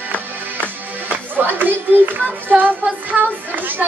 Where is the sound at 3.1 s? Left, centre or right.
Right.